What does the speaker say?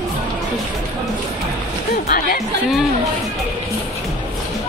आ गए।